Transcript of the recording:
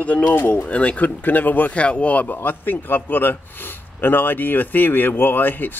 Than normal, and they could never work out why, but I think I've got an idea, a theory of why. It's